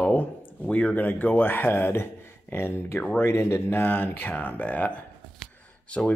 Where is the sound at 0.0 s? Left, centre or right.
Left.